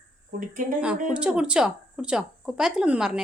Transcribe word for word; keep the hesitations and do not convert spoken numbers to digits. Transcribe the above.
കുടിക്കണ്ട. ആ, കുടിച്ചോ കുടിച്ചോ കുടിച്ചോ. കുപ്പായത്തിലൊന്നും മറന്നേ.